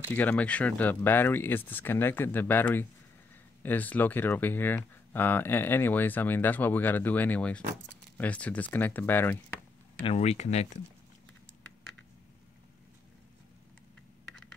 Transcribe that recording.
You got to make sure the battery is disconnected. The battery is located over here. Anyways, I mean, that's what we got to do anyways, is to disconnect the battery and reconnect it.